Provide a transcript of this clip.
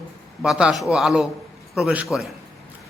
বাতাস ও আলো প্রবেশ করে।